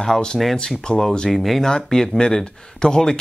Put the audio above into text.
House Nancy Pelosi may not be admitted to Holy